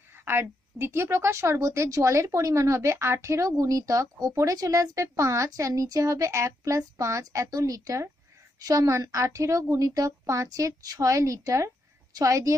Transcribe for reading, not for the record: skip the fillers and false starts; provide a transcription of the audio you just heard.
আর দ্বিতীয় প্রকার শরবতে জলের পরিমাণ হবে 18 গুণিতক, ওপরে চলে আসবে 5 আর নিচে হবে 1 প্লাস 5 এত লিটার সমান 18 গুণিতক 5-এর 6 লিটার, 6 দিয়ে।